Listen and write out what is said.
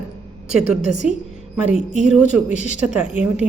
చతుర్దశి. మరి ఈరోజు విశిష్టత ఏమిటి?